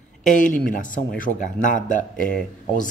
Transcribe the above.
É eliminação, é jogar nada, é